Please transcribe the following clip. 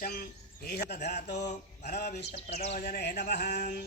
ఈశధాతు మనోభీష్టప్రదోజనే నమః.